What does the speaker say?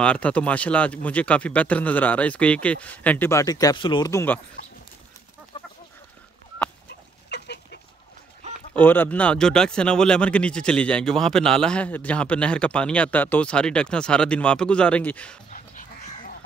था तो माशाल्लाह आज मुझे काफ़ी बेहतर नज़र आ रहा है। इसको एक एंटीबायोटिक कैप्सूल और दूंगा। और अब ना जो डक्स है ना वो लेमन के नीचे चली जाएंगे, वहाँ पे नाला है जहाँ पे नहर का पानी आता है, तो सारी डक्स ना सारा दिन वहाँ पे गुजारेंगी।